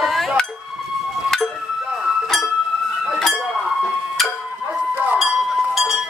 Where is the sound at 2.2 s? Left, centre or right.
Centre.